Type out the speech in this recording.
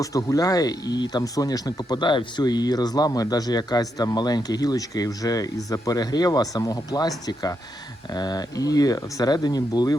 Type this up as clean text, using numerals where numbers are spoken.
Просто гуляє і там соняшник попадає, все, її розламує, навіть якась там маленька гілочка, і вже із-за перегріва самого пластика. І всередині були.